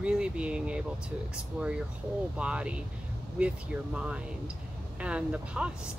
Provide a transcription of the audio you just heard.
Really being able to explore your whole body with your mind. And the